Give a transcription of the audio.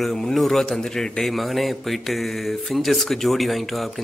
300 ரூபா தந்துட்டு, டேய் மகனே போயிட்டு ஃபிஞ்சஸ்க்கு ஜோடி வாங்கிட்டு வா அப்படின்னு.